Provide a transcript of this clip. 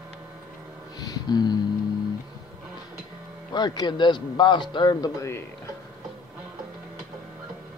Where could this bastard be?